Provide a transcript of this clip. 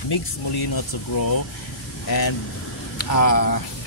Mygz Molino to grow and